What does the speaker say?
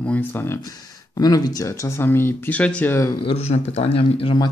Moim zdaniem. A mianowicie, czasami piszecie różne pytania, że